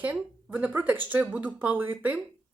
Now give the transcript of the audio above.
Ви не проти, якщо я буду палити?